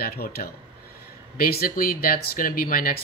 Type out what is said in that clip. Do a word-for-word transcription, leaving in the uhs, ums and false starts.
That hotel. Basically, that's gonna be my next.